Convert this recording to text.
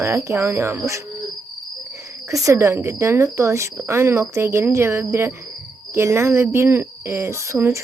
Olarak yağan yağmur. Kısır döngü. Dönüp dolaşıp aynı noktaya gelince ve bir gelinen ve bir sonuç.